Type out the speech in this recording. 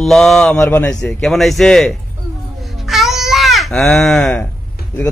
আল্লাহ আমার বানাইছে। কে বানাইছে? আল্লাহ। হ্যাঁ।